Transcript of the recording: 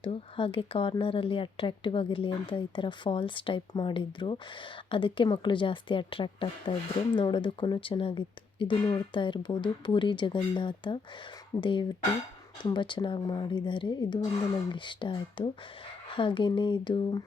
ಹಾಗೆ ಕಾರ್ನರಲ್ಲಿ ಅಟ್ರಾಕ್ಟಿವ್ ಆಗಿರಲಿ ಅಂತ ಈ ಥರ ಫಾಲ್ಸ್ ಟೈಪ್ ಮಾಡಿದ್ರು. ಅದಕ್ಕೆ ಮಕ್ಕಳು ಜಾಸ್ತಿ ಅಟ್ರಾಕ್ಟ್ ಆಗ್ತಾಯಿದ್ರು, ನೋಡೋದಕ್ಕೂ ಚೆನ್ನಾಗಿತ್ತು. ಇದು ನೋಡ್ತಾ ಇರ್ಬೋದು, ಪೂರಿ ಜಗನ್ನಾಥ ದೇವ್ರದ್ದು ತುಂಬ ಚೆನ್ನಾಗಿ ಮಾಡಿದ್ದಾರೆ. ಇದು ಒಂದು ನಂಗೆ ಇಷ್ಟ ಆಯಿತು. ಹಾಗೆಯೇ ಇದು.